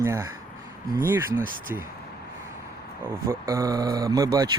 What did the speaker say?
Ніжності ми бачимо.